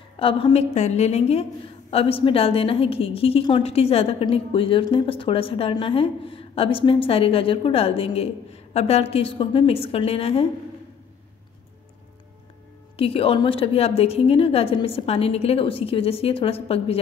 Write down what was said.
अब हम एक पैन ले लेंगे। अब इसमें डाल देना है घी। घी की क्वांटिटी ज़्यादा करने की कोई ज़रूरत नहीं, बस थोड़ा सा डालना है। अब इसमें हम सारे गाजर को डाल देंगे। अब डाल के इसको हमें मिक्स कर लेना है, क्योंकि ऑलमोस्ट अभी आप देखेंगे ना गाजर में से पानी निकलेगा, उसी की वजह से ये थोड़ा सा पक भी जाएगा।